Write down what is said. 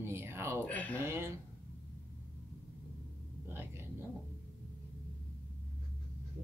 Me out, man. Like I know.